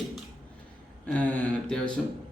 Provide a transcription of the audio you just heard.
അത്യാവശ്യം.